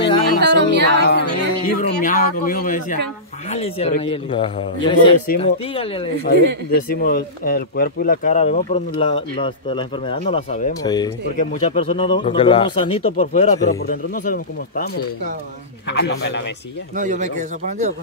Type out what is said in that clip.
Y bromeaba conmigo, me decía, ah, le decía a Nayeli. Ajá. Y yo decía, decimos, castígale, le decía. Decimos, el cuerpo y la cara vemos, pero la enfermedad no la sabemos. Sí. Porque muchas personas nos vemos sanitos por fuera, pero por dentro no sabemos cómo estamos. Sí. Ah, no me la decía. No, yo me quedé sorprendido.